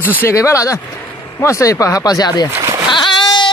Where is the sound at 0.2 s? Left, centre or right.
Left.